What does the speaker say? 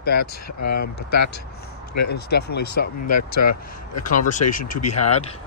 That, but that is definitely something that a conversation to be had.